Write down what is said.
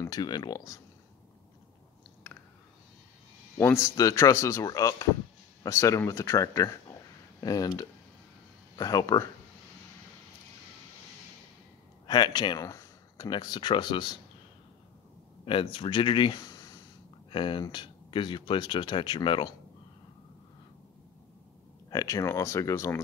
And two end walls. Once the trusses were up, I set them with the tractor and a helper. Hat channel connects the trusses, adds rigidity, and gives you a place to attach your metal. Hat channel also goes on the